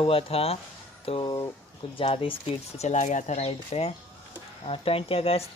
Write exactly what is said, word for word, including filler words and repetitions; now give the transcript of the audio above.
हुआ था तो कुछ ज़्यादा स्पीड से चला गया था राइड पे। ट्वेंटी अगस्त।